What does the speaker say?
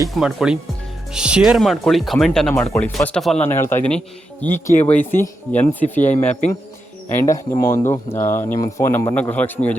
Like ಮಾಡ್ಕೊಳ್ಳಿ, share ಮಾಡ್ಕೊಳ್ಳಿ, ಕಮೆಂಟನ್ನು ಮಾಡ್ಕೊಳ್ಳಿ. First of all ನಾನು ಹೇಳ್ತಾ ಇದ್ದೀನಿ, eKYC, NCPI mapping and ನಿಮ್ಮ ಫೋನ್ ನಂಬರ್ನ ಗೃಹಲಕ್ಷ್ಮಿ ಯೋಜನೆ.